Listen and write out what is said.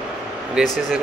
This is